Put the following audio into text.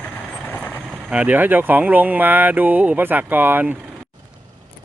เดี๋ยวให้เจ้าของลงมาดูอุปสรรคก่อน